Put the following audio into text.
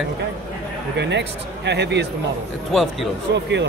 Okay. We'll go next. How heavy is the model? 12 kilos. 12 kilos.